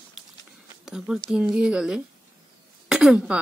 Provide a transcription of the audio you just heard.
তারপর 3 দিয়ে গেলে 5।